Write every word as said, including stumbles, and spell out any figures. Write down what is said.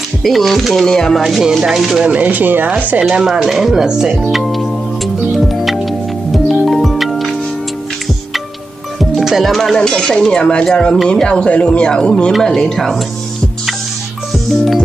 ပြီးရင်ရှင်နေရာမှာရှင်အတိုင်းတွဲမယ်။ရှင်ကဆယ်လက်မနဲ့နှစ်စိတ်ဆယ်လက်မနဲ့နှစ်စိတ်နေရာမှာကျတော့မြင်းပြောင်းဆွဲလို့မရဘူး။မြင်းမှတ်လေးထောင်မယ်။